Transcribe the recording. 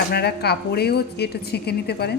আপনারা কাপড়েও এটা ছেঁকে নিতে পারেন।